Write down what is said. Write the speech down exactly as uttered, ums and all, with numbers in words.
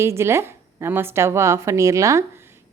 ஸ்டேஜில் நம்ம ஸ்டவ்வை ஆஃப் பண்ணிடலாம்.